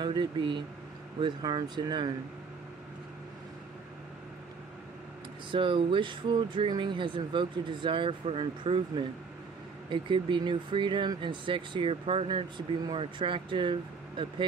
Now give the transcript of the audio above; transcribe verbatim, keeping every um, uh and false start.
It be with harm to none. So wishful dreaming has invoked a desire for improvement. It could be new freedom and sexier partner to be more attractive, a pay.